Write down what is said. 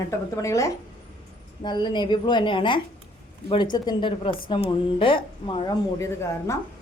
കേട്ടോ മുത്തുമണികളെ. നല്ല navy blue തന്നെയാണ്. വെളിച്ചത്തിന്റെ ഒരു പ്രശ്നമുണ്ട്, മഴ മൂടിയത് കാരണം.